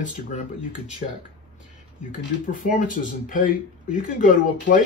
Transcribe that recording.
Instagram, but you could check. You can do performances and pay. You can go to a play.